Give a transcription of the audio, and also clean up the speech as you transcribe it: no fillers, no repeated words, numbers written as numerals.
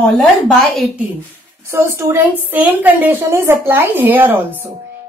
Smaller by 18. So students, same condition is applied here also.